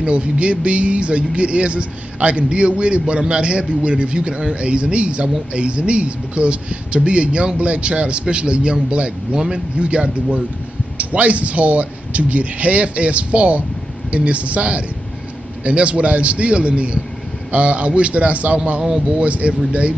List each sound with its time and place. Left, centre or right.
0.0 s a man's voice: right